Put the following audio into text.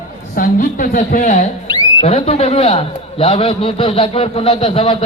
सांघिकतेचा खेळ आहे, परंतु बघूया यावेळेस निर्दोष डाकेवर पुन्हा एकदा जबाबदारी.